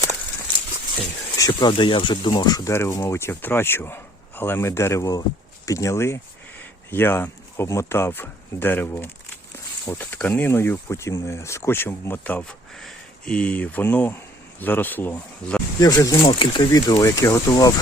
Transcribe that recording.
Щоправда, я вже думав, що дерево, мабуть, я втрачу, але ми дерево підняли. Я обмотав дерево от тканиною, потім скотчем обмотав, і воно заросло. Я вже знімав кілька відео, як я готував.